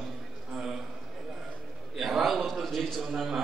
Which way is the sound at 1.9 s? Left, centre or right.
Centre.